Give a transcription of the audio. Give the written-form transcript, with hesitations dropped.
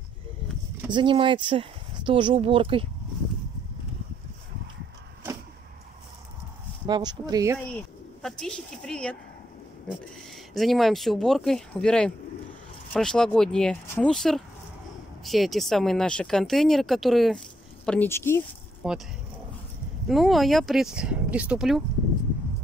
Занимается тоже уборкой. Бабушка, привет. Мои подписчики, привет. Занимаемся уборкой, убираем прошлогодний мусор, все эти самые наши контейнеры, которые парнички. Вот. Ну, а я приступлю.